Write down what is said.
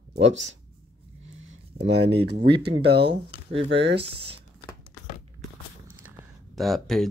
Whoops. And I need Weepinbell reverse. That page.